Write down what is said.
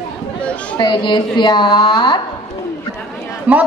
50.